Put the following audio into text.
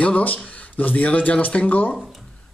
Diodos. Los diodos ya los tengo.